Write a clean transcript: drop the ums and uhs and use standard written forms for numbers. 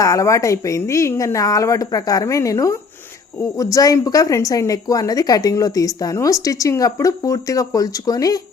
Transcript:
అలవాటు అయిపోయింది. ఇంకా నా అలవాటు ప్రకారమే నేను ఉజ్జాయింపుగా front side neck అన్నది కటింగ్లో తీస్తాను. స్టిచ్చింగ్ అప్పుడు పూర్తిగా కొలుచుకొని.